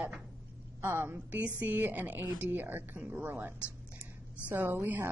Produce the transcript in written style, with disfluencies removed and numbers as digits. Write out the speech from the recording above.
BC and AD are congruent. So we have